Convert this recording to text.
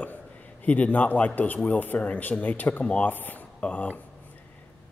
He did not like those wheel fairings, and they took them off.